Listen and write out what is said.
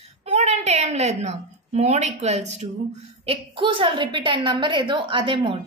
Mode అంటే ఏం లేదు మా, mode equals to ఎక్కువసార్లు రిపీట్ అయిన నంబర్ ఏదో అదే మోడ్.